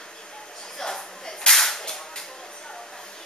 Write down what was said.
洗澡不可以吃芒果啊。